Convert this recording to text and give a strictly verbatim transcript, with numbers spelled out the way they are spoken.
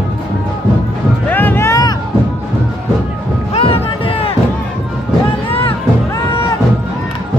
લે લે.